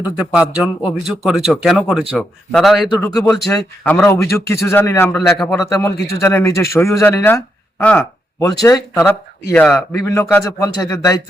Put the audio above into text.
বিরুদ্ধে পাঁচজন অভিযোগ করেছো, কেন করেছো? তারা এতটুকু বলছে, আমরা অভিযোগ কিছু জানি না, আমরা লেখাপড়া তেমন কিছু জানি না, নিজের সইও জানি না। হ্যাঁ, বলছে তারা বিভিন্ন কাজে পঞ্চায়েতের দায়িত্ব।